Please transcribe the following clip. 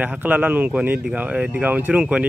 Haqilalanun koni, diga uncirun koni.